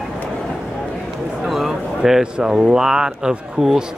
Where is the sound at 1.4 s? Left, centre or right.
Centre.